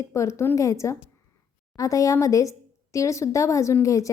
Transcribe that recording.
परतून घ्यायचं. आता यामध्येच तीळसुद्धा भाजून घ्यायचे.